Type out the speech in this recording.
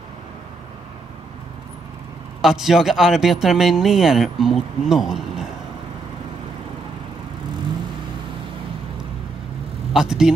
Att jag arbetar mig ner mot noll. Att din